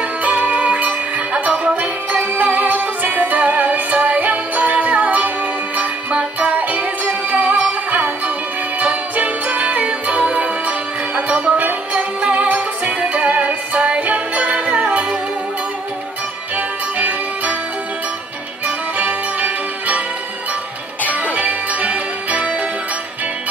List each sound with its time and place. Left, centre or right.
0.2 s music: right
16.5 s music: right
18.9 s music: right
21.1 s music: right